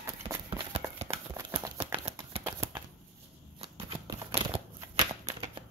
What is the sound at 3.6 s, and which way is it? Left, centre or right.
Shuffling cards, right.